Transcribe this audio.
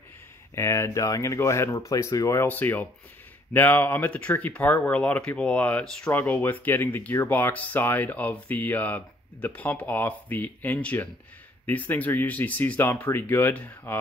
And I'm going to go ahead and replace the oil seal. Now, I'm at the tricky part where a lot of people struggle with getting the gearbox side of the pump off the engine. These things are usually seized on pretty good.